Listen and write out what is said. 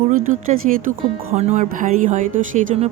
গরুর দুধটা যেহেতু খুব ঘন আর ভারী হয়, তো সেই জন্য।